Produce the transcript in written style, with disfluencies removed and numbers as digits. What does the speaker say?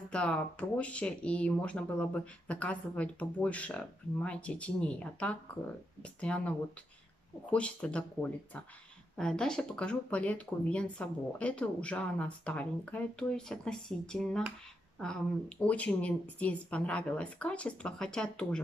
Проще, и можно было бы заказывать побольше, понимаете, теней. А так постоянно вот хочется доколется. Дальше покажу палетку Вен Сабо. Это уже она старенькая, то есть относительно. Очень мне здесь понравилось качество, хотя тоже